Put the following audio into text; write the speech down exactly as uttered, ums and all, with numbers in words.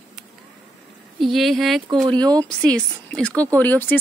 ये है कोरियोप्सिस, इसको कोरियोप्सिस।